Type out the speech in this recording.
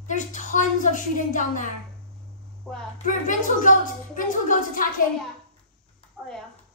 There's tons of shooting down there. Where? Brindle goat attacking. Oh yeah. Oh yeah.